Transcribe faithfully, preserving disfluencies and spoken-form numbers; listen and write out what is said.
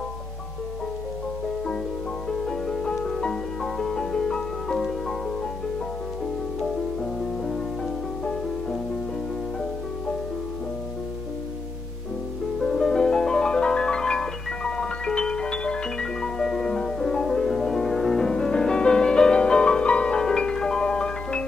(no speech)